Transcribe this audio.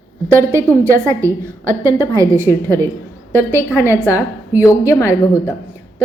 तर ते तुमच्यासाठी अत्यंत फायदेशीर ठरेल. तर ते खाण्याचा योग्य मार्ग होता.